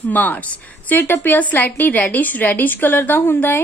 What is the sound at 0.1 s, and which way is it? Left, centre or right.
A woman's voice, left.